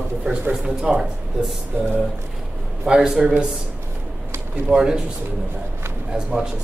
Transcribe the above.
The first person that talked, the fire service, people aren't interested in that as much as.